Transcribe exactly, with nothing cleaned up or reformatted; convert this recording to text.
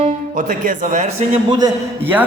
Отаке завершення буде. Як